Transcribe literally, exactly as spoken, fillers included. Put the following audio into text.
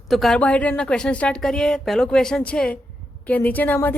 તો કાર્બોહાઈડ્રેટના question start કરીએ. પહેલો ક્વેશ્ચન છે કે નીચેનામાંથી.